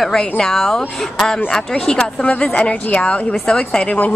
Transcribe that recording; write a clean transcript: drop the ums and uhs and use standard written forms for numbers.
Right now, after he got some of his energy out, he was so excited when